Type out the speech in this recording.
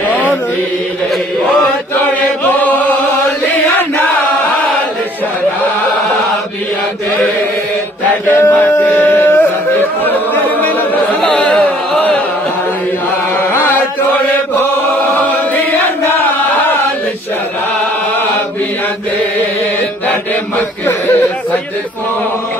او توڑے ٻولیاں نال شرابیاں دے، تیݙے مقصد کوں رلے آئیاں۔ توڑے ٻولیاں نال شرابیاں دے، تیݙے مقصد کوں۔